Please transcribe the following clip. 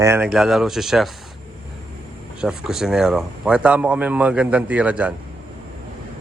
Ayan, naglalaro si Chef. Chef Kusinero. Pakita mo kami ng mga gandang tira dyan.